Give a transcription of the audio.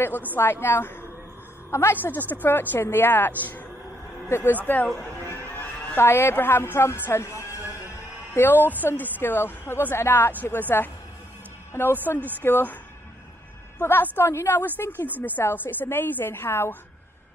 It looks like now. I'm actually just approaching the arch that was built by Abraham Crompton, the old Sunday school. It wasn't an arch, it was an old Sunday school. But that's gone. You know, I was thinking to myself, it's amazing how